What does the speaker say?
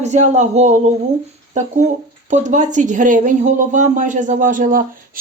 Взяла голову, таку по 20 гривень, голова майже заважила.